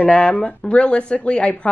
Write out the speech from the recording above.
H&M. Realistically, I